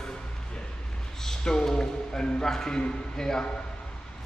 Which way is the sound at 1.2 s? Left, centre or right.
Centre.